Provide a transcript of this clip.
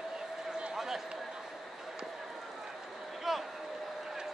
Go.